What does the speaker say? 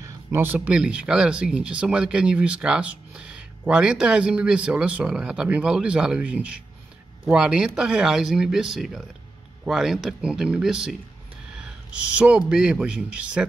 Nossa playlist. Galera, é o seguinte, essa moeda aqui é nível escasso, R$ 40 MBC, olha só, ela já tá bem valorizada, viu, gente? R$ 40 MBC, galera. 40 conto MBC. Soberba, gente,